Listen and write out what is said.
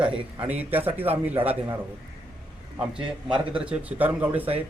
आहे आणि त्यासाठीच आम्ही लढा देणार आहोत. आमचे मार्गदर्शक सीताराम गावडे साहेब.